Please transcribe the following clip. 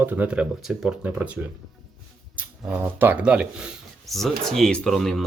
Не треба, цей порт не працює. Так, далі. З цієї сторони в